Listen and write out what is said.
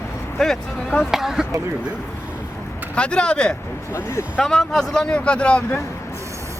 Evet. Kask al. Alıyor değil mi? Kadir abi. Tamam, hazırlanıyor Kadir abi de.